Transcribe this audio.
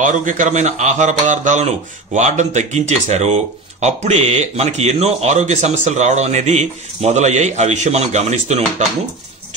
ఆరోగ్యకరమైన ఆహార పదార్థాలను వాడడం తగ్గించేశారో అప్పుడే మనకి ఎన్నో ఆరోగ్య సమస్యలు రావడం అనేది మొదలయ్యాయి. ఆ విషయం మనం గమనిస్తూనే ఉంటాము.